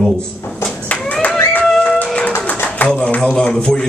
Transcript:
Hold on, hold on. Before you